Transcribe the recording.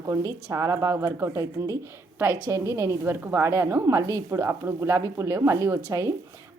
చాలా బాగా వర్కౌట్ అవుతుంది. ట్రై చేయండి. నేను ఇదివరకు వాడాను, మళ్ళీ ఇప్పుడు అప్పుడు గులాబీ పూలు లేవు, మళ్ళీ వచ్చాయి.